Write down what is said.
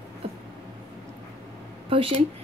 A potion.